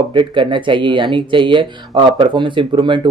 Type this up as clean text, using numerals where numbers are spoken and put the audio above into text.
Update करना चाहिए या नहीं चाहिए, परफॉर्मेंस इंप्रूवमेंट।